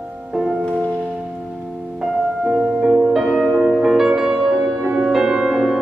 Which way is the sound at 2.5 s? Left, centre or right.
Centre.